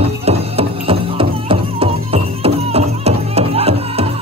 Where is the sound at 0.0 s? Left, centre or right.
Centre.